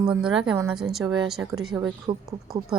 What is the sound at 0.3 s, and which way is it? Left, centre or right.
Speech, centre.